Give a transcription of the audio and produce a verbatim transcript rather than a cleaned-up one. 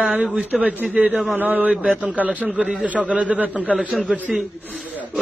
আমি বুঝতে পারছি যে এটা মনে হয় ওই বেতন কালেকশন করি, যে সকালে যে বেতন কালেকশন করছি।